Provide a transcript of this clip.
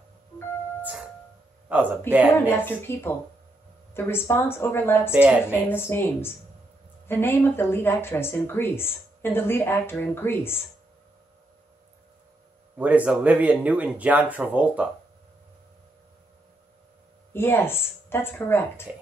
That was a bad miss. Before and after people. The response overlaps two famous names. The name of the lead actress in Grease and the lead actor in Grease. What is Olivia Newton-John Travolta? Yes, that's correct. Okay.